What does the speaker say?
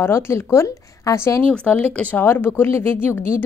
للكل عشان يوصلك اشعار بكل فيديو جديد.